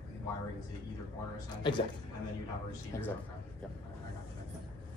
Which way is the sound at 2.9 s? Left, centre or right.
Centre.